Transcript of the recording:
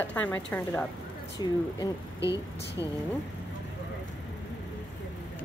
That time I turned it up to an 18.